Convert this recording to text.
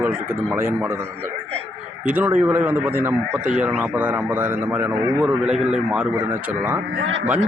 இருக்குது மலையன் மாடு ரகங்கள். இதனுடைய விலை வந்து பார்த்திங்கன்னா 35,000, 40,000, 50,000 இந்த மாதிரியான ஒவ்வொரு விலைகள்லையும் மாறுபடுன்னு சொல்லலாம். வண்டி.